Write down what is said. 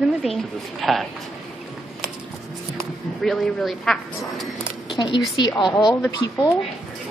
The movie. Because it's packed. Really, really packed. Can't you see all the people?